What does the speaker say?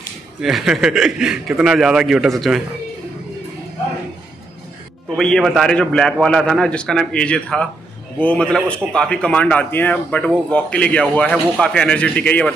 कितना ज़्यादा क्यूट है सच में। तो भाई ये बता रहे जो ब्लैक वाला था ना, जिसका नाम एजे था, वो मतलब उसको काफ़ी कमांड आती है, बट वो वॉक के लिए गया हुआ है, वो काफ़ी एनर्जेटिक है ये।